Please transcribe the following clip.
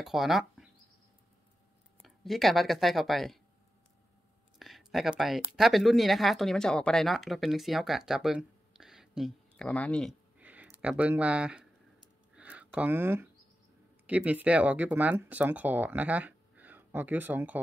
ข้อเนาะ วิธีการวัดก็ใส่เข้าไป ใส่เข้าไป ถ้าเป็นรุ่นนี้นะคะ ตรงนี้มันจะออกบ่ได้เนาะ เราเป็นจั่งซี้ เฮาก็จับเบิ่ง นี่ ก็ประมาณนี้ ก็เบิ่งว่าของกิ๊บนี่สิได้ออกอยู่ประมาณสองข้อนะคะ ออกอยู่สองข้อ